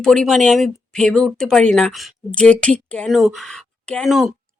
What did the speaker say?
পরিমাণে আমি ভেবে উঠতে পারি না যে ঠিক কেন কেন।